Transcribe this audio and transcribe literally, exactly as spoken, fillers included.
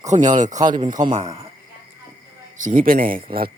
ข้าวเหนียวหรือข้าวที่เป็นข้าวหมา สิ่งที่เป็นเอกเรา